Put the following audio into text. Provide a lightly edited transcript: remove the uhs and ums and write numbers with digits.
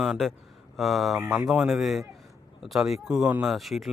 అంటే మందం అనేది చాలా ఎక్కువగా ఉన్న షీట్లు.